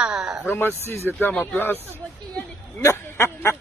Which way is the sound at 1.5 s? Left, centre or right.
Left.